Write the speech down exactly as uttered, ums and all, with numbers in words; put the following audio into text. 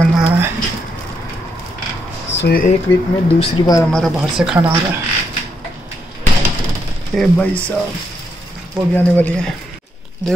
मंगाया है। सो ये एक वीक में दूसरी बार हमारा बाहर से खाना आ रहा है। ये भाई साहब वो भी आने वाली है।